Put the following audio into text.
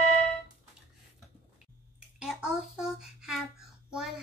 I also have one.